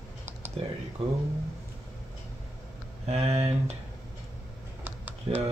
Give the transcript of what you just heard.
There you go. And just